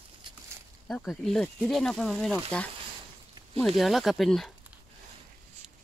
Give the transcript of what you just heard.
ลาวก็เลิศอยู่เด้เนาะพ่อแม่พี่น้องจ้า มื้อเดียวลาวก็เป็น